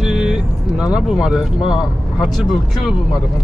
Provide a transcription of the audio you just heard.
7分まで、まあ8分9分まで本